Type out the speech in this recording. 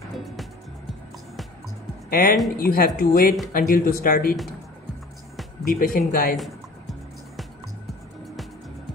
And you have to wait until to start it. Be patient guys.